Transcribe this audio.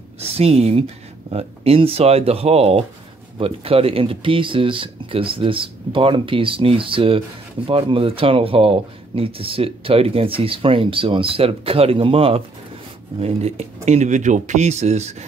Seam inside the hull, but cut it into pieces because this bottom piece needs to, the bottom of the tunnel hull needs to sit tight against these frames. So instead of cutting them up into individual pieces,